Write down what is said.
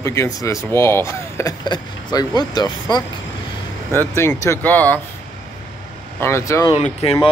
Against this wall. It's like, what the fuck? That thing took off on its own. It came